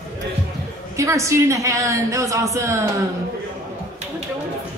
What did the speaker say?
Give our student a hand. That was awesome.